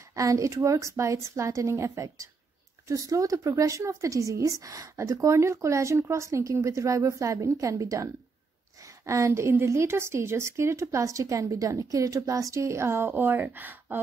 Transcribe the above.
And it works by its flattening effect. To slow the progression of the disease, the corneal collagen cross-linking with riboflavin can be done. And in the later stages, keratoplasty can be done. Keratoplasty or